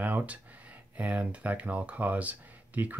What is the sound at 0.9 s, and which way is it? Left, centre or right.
Speech, centre.